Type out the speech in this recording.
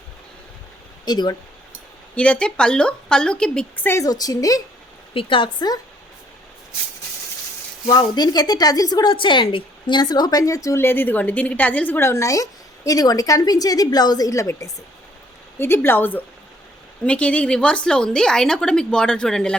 ఇదిగోండి, ఇదైతే పళ్ళు. పళ్ళుకి బిగ్ సైజ్ వచ్చింది, పికాక్స్. వావ్, దీనికైతే టజిల్స్ కూడా వచ్చాయండి. నేను అసలు ఓపెన్ చేసి చూడలేదు. ఇదిగోండి, దీనికి టజిల్స్ కూడా ఉన్నాయి. ఇదిగోండి, కనిపించేది బ్లౌజ్. ఇట్లా పెట్టేసి ఇది బ్లౌజ్. మీకు ఇది రివర్స్లో ఉంది, అయినా కూడా మీకు బార్డర్ చూడండి ఎలా.